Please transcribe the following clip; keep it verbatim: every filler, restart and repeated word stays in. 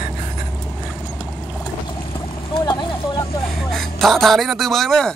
Tôi làm anh là tôi làm tôi làm tôi làm. Thả thả đi nó từ bơi mà.